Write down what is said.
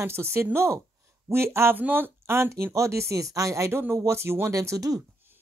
To say no, we have not hand in all these things, and I don't know what you want them to do.